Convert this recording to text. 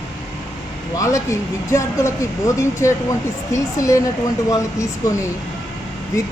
వాళ్ళకి విద్యార్థులకి బోధించేటువంటి స్కిల్స్ లేనటువంటి వాళ్ళని తీసుకొని.